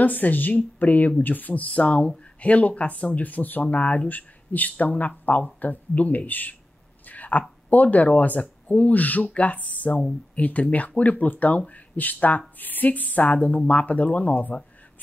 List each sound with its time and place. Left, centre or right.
0.0 s speech: left